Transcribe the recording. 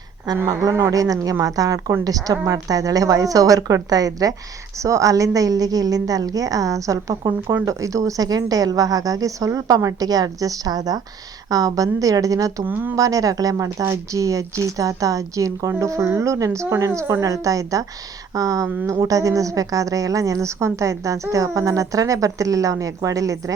ನನ್ನ ಮಗಳು ನೋಡಿ ನನಗೆ ಮಾತಾಡ್ಕೊಂಡು ಡಿಸ್ಟರ್ಬ್ ಮಾಡ್ತಾ ಇದ್ದಾಳೆ, ವಾಯ್ಸ್ ಓವರ್ ಕೊಡ್ತಾ ಇದ್ದರೆ. ಸೊ ಅಲ್ಲಿಂದ ಇಲ್ಲಿಗೆ, ಇಲ್ಲಿಂದ ಅಲ್ಲಿಗೆ ಸ್ವಲ್ಪ ಕುಣ್ಕೊಂಡು, ಇದು ಸೆಕೆಂಡ್ ಡೇ ಅಲ್ವಾ, ಹಾಗಾಗಿ ಸ್ವಲ್ಪ ಮಟ್ಟಿಗೆ ಅಡ್ಜಸ್ಟ್ ಆದ. ಬಂದು 2 ದಿನ ತುಂಬಾ ರಗಳೆ ಮಾಡ್ದ. ಅಜ್ಜಿ ಅಜ್ಜಿ ತಾತ ಅಜ್ಜಿ ಅಂದ್ಕೊಂಡು ಫುಲ್ಲು ನೆನೆಸ್ಕೊಂಡು ನೆನೆಸ್ಕೊಂಡು ಅಳ್ತಾ ಇದ್ದ. ಊಟ ತಿನ್ನಿಸ್ಬೇಕಾದ್ರೆ ಎಲ್ಲ ನೆನೆಸ್ಕೊತಾ ಇದ್ದ ಅನ್ಸುತ್ತೆ. ಪಾಪ ನನ್ನ ಹತ್ರನೇ ಬರ್ತಿರ್ಲಿಲ್ಲ ಅವನು ಹೆಗ್ವಾಡಿಲಿದ್ದರೆ.